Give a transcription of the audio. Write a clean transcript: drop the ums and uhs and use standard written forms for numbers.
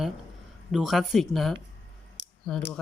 ดูคลาสสิกนะฮะ ดู